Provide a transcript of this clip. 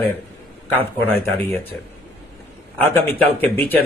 কাঠগড়ায় দাঁড়িয়েছে। আগামীকালকে বিচার।